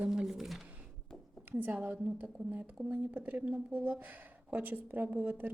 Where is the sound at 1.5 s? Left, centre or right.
Right.